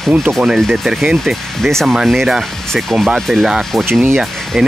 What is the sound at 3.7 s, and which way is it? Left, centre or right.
Speech, centre.